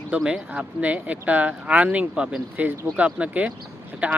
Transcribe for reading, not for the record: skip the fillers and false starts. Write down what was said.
মাধ্যমে আপনি একটা আর্নিং পাবেন। ফেসবুকে আপনাকে একটা।